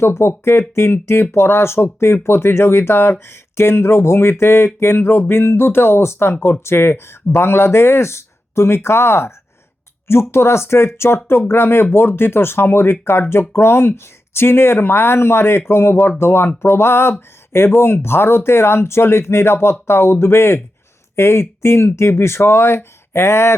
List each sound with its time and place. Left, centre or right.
0.0 s speech: left